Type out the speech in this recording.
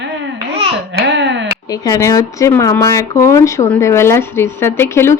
এখানে হচ্ছে মামা এখন সন্ধেবেলা শ্রীর সাথে খেলু।